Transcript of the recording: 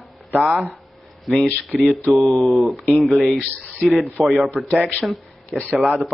tá? Vem escrito em inglês "Sealed for your protection", que é selado.